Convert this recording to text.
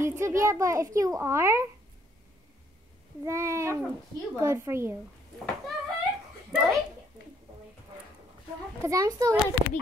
YouTube yet, but if you are, then good for you. What? Because I'm still like the